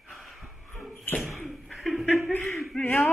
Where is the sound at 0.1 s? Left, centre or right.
Centre.